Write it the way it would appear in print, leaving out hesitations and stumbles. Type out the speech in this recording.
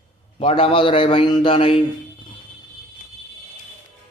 வடமதுரை மைந்தனை.